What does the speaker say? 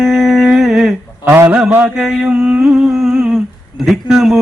ആലമാകെയും ദിക്കുമു.